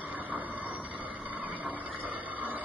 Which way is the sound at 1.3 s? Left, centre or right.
Right.